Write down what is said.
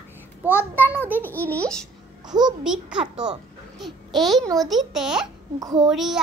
পদ্মা নদীর ইলিশ খুব বিখ্যাত। এই নদীতে ঘড়িয়াল।